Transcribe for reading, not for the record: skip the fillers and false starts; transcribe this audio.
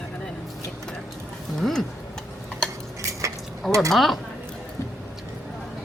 ก็ได้นะเผ็ดนะ อืม อร่อยมาก